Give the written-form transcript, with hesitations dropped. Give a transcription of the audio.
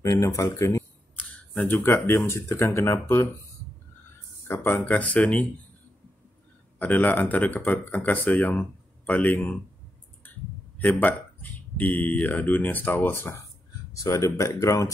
Millennium Falcon ni. Dan juga dia menceritakan kenapa kapal angkasa ni adalah antara kapal angkasa yang paling hebat di dunia Star Wars lah. So ada background.